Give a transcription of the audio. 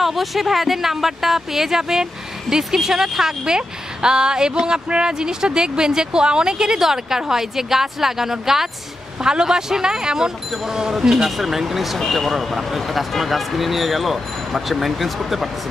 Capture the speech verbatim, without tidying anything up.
অবশ্যই ভাইয়াদের নাম্বারটা পেয়ে যাবেন, ডিসক্রিপশনে থাকবে। এবং আপনারা জিনিসটা দেখবেন যে অনেকেরই দরকার হয় যে গাছ লাগানোর, গাছ ভালোবাসে না এমন। সবচেয়ে বড় ব্যাপার হচ্ছে গাছের মেইনটেনেন্স সবচেয়ে বড় ব্যাপার। আপনি একটা কাস্টমার গাছ কিনে নিয়ে গেল, but say maintenance করতে পারতেছে।